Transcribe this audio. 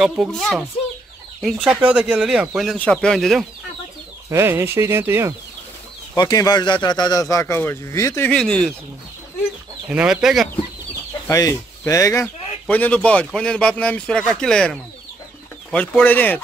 Um pouco de sal. Um chapéu daquele ali, ó. Põe dentro do chapéu, entendeu? Ah, pode ser. É, enche aí dentro aí, ó. Ó quem vai ajudar a tratar das vacas hoje. Vitor e Vinícius. Renan vai pegar. Aí, pega. Põe dentro do balde, põe dentro do balde pra nós misturar com a quilera, mano. Pode pôr aí dentro.